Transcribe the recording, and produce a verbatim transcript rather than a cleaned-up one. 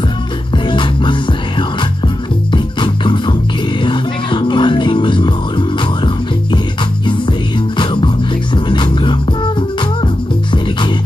They like my sound. They think I'm funky. My name is Mortimer. Yeah, you say it double. Say my name, girl. Say it again.